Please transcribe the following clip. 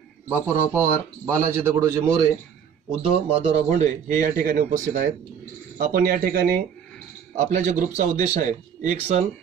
बापूराव पवार, बालाजी दगडोजी मोरे, उद्धव माधवराव भोंडवे हे या ठिकाणी उपस्थित आहेत. आपण या ठिकाणी आपल्या जे ग्रुपचा उद्देश आहे, एक सण.